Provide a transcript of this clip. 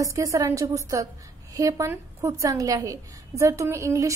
म्हस्के सरांचे पुस्तक हे पण खूप चांगले आहे. जर तुम्ही इंग्लिश.